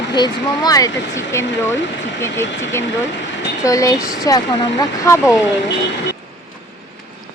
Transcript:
Veg momo আর এটা chicken roll, chicken egg chicken roll চলে এসছে, এখন আমরা খাবো।